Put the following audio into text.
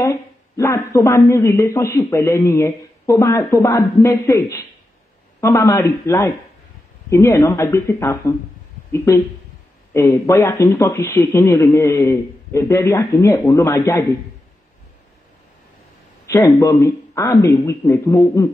Láti tó bá ní relationship pẹ̀lẹ́ nìyẹn, tó bá message, wọ́n bá máa reply, kìíní ẹ̀ náà máa gbé síta fún wípé bóyá kìíní tó fi ṣe kìíní rẹ̀ burial, kìíní ẹ̀ òun ló máa jáde. Ṣé ń gbọ́ mi? I'm a witness. Mo.